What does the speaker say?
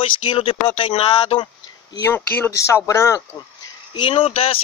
2 kg de proteinado e 1 kg de sal branco. E no